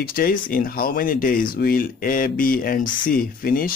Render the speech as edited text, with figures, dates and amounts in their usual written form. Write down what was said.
6 days. In how many days will A, B and C finish?